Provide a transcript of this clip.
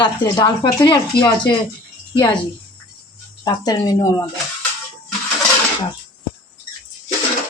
রাত্রে ডাল পাতুরি আর পেঁয়াজি রাত্রের মেনু আমাদের। আর।